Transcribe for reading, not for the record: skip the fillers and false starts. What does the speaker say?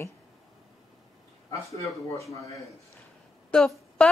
I still have to wash my ass. The fuck?